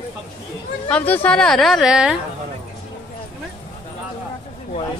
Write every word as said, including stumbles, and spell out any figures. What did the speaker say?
अब तो सारा हरा हरा है।